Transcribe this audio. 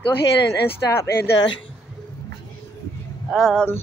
Go ahead and stop and